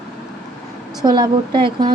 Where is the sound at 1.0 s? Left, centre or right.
Centre.